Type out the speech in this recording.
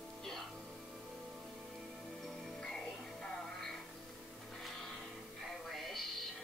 Yeah. Okay, I wish.